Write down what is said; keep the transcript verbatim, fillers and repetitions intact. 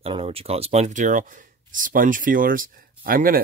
I don't know what you call it, sponge material, sponge feelers. I'm gonna